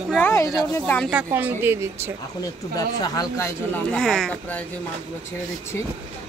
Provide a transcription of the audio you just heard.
এই জন্য দামটা কম দিয়ে দিচ্ছে। এখন একটু ব্যবসা হালকা, এই জন্য আমরা হালকা প্রাইজে মালগুলো ছেড়ে দিচ্ছি।